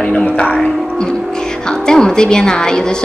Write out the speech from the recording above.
力那么大欸。好，在我们这边呢，有的时